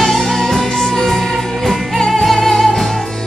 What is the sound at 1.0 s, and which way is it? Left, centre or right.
Music, centre.